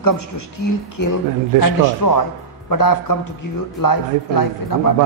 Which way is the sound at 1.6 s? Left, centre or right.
Left.